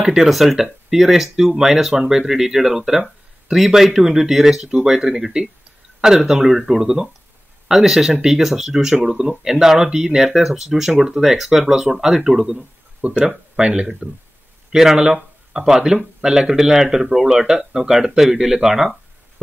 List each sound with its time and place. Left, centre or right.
0.0 s speech: centre
13.0 s speech: right; by 18.9 s centre